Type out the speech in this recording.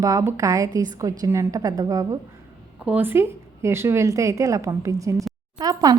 బాబు కాయ తీసుకొచ్చిండంట, పెద్ద బాబు కోసి యశు వెళ్తే అయితే ఇలా పంపించింది. ఆ.